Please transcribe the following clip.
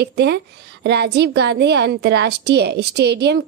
देखते हैं, राजीव गांधी अंतर्राष्ट्रीय स्टेडियम।